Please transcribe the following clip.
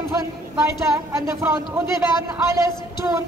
Kämpfen weiter an der Front und wir werden alles tun.